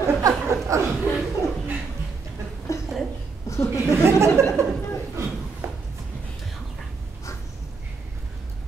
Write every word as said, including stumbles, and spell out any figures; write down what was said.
Hello?